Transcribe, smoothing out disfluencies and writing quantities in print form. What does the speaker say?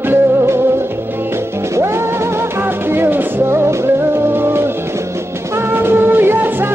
Blue. Well, I feel so blue. Oh, yes, I